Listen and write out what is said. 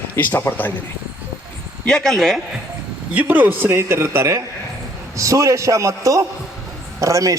ಇಷ್ಟಪಡ್ತಾ ಇದ್ದೀನಿ. ಯಾಕಂದರೆ ಇಬ್ಬರು ಸ್ನೇಹಿತರಿರ್ತಾರೆ, ಸುರೇಶ ಮತ್ತು ರಮೇಶ್.